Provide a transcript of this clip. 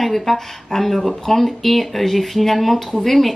N'arrivais pas à me reprendre et j'ai finalement trouvé, mais